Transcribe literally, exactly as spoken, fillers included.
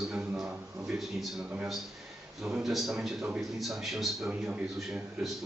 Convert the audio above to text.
Względu na obietnicę. Natomiast w Nowym Testamencie ta obietnica się spełniła w Jezusie Chrystusie.